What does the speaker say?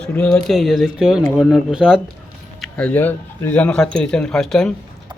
শুরু হয়ে গেছে। এই যে দেখছো নবান্নর প্রসাদ, এই যে রিজানও খাচ্ছে, রিজান ফার্স্ট টাইম।